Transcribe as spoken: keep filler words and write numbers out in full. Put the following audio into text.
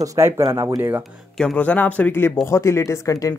Subscribe करना ना भूलिएगा, कि हम रोजाना आप सभी के लिए बहुत ही लेटेस्ट कंटेंट।